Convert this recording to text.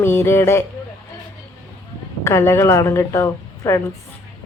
മീരയുടെ കലകളാണ് കേട്ടോ ഫ്രണ്ട്സ്.